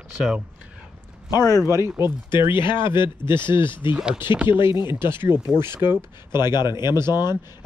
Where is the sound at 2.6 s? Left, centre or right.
Left.